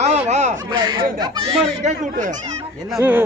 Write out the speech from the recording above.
வா வா, குமாருக்கு கேக் விட்டு.